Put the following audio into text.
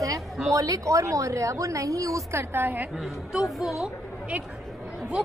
है मौलिक और मौर्य वो नहीं यूज करता है तो वो एक वो।